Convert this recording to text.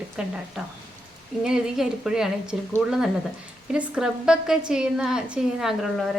എടുക്കണ്ട കേട്ടോ. ഇങ്ങനെ ഈ അരിപ്പൊടിയാണ് ഇച്ചിരി കൂടുതൽ നല്ലത്. പിന്നെ സ്ക്രബൊക്കെ ചെയ്യാൻ ആഗ്രഹമുള്ളവർ.